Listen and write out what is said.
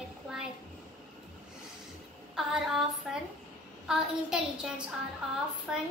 Require are often intelligence are often.